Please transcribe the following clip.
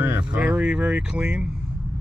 Very, very clean.